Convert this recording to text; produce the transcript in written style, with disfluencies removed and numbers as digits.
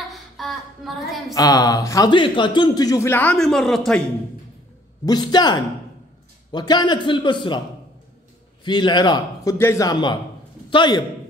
مرتين في السنة. حديقة تنتج في العام مرتين، بستان، وكانت في البصرة في العراق. خد جايزة عمار. طيب.